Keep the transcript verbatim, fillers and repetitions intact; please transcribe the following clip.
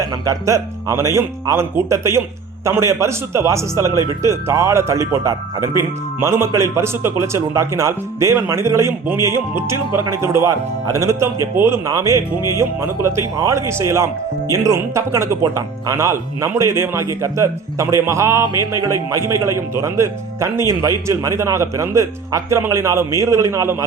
நம் கர்த்தர் அவனையும் அவன் கூட்டத்தையும் தம்முடைய பரிசுத்த வாசஸ்தலங்களை விட்டு தாழ தள்ளி போட்டார். அதன் பின் மனுமக்களில் பரிசுத்த குலைச்சல் உண்டாக்கினால் தேவன் மனிதர்களையும் பூமியையும் முற்றிலும் புறக்கணித்து விடுவார். அது நிமித்தம் எப்போதும் நாமே பூமியையும் மனுக்குலத்தையும் ஆளுகை செய்யலாம் என்றும் தப்பு கணக்கு போட்டான். ஆனால் நம்முடைய தேவனாகிய கர்த்தர் தம்முடைய மகா மேன்மைகளை மகிமைகளையும் துறந்து கன்னியின் வயிற்றில் மனிதனாக பிறந்து அக்கிரமங்களினாலும் மீறுதல்களினாலும்.